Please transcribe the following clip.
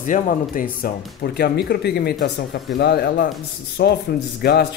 A manutenção, porque a micropigmentação capilar ela sofre um desgaste.